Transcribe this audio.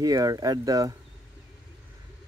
Here at the